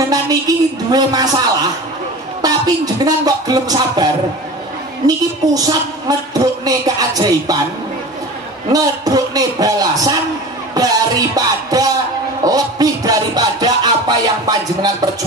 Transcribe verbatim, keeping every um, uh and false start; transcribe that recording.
Jenengan niki duwe masalah, tapi jenengan kok gelem sabar, niki pusat ngedukne keajaiban, ngedukne balasan daripada lebih daripada apa yang panjenengan perjuangkan.